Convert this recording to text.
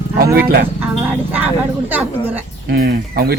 அவங்க வீட்டில்? அவங்களாடி சாப்பாடு கொடுத்து சாப்பிட்டுக்கிறேன். அவங்க.